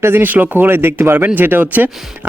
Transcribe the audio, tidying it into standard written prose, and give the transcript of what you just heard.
একটা জিনিস লক্ষ্য করে দেখতে পারবেন, যেটা হচ্ছে